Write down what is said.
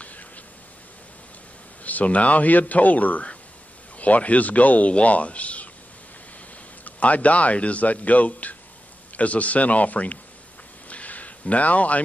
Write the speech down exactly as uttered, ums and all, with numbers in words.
So now he had told her what his goal was. I died as that goat, as a sin offering. Now I'm